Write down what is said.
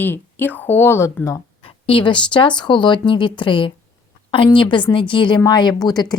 І холодно, і весь час холодні вітри. А ніби з неділі має бути.